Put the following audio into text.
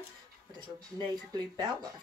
A little navy blue belt that I've